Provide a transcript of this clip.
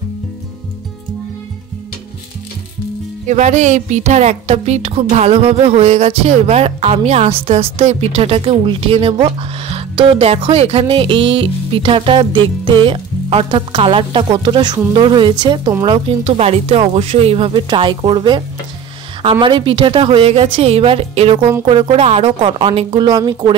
এবারে এই পিঠার একটা পিঠ খুব ভালোভাবে হয়ে গেছে। এবার আমি আস্তে আস্তে এই পিঠাটাকে উল্টিয়ে নেব। তো দেখো এখানে এই পিঠাটা দেখতে অর্থাৎ কালারটা কতটা সুন্দর হয়েছে। তোমরাও কিন্তু বাড়িতে অবশ্যই এইভাবে ট্রাই করবে। আমার এই পিঠাটা হয়ে গেছে। এইবার এরকম করে করে আরও অনেকগুলো আমি করে।